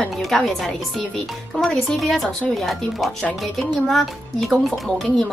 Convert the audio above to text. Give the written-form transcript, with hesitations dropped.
要交嘢就係你嘅 CV。咁我哋嘅 CV 咧就需要有一啲獲獎嘅經驗啦、義工服務經驗。